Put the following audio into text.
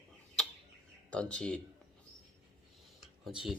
ตอนฉีด